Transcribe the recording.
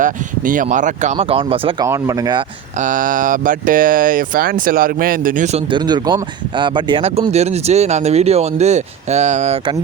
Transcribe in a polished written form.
நீங்கள் மறக்காமல் கமெண்ட் பாக்ஸில் கமெண்ட் பண்ணுங்கள். பட்டு ஃபேன்ஸ் எல்லாருக்குமே இந்த நியூஸ் வந்து தெரிஞ்சிருக்கும். பட் எனக்கும் தெரிஞ்சிச்சு. நான் அந்த வீடியோ வந்து கண்டிப்பாக.